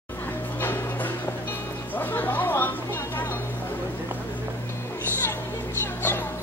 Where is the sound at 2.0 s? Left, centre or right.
Left.